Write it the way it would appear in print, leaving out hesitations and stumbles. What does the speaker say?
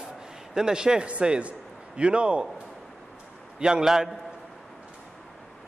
Then the Sheikh says, you know, young lad,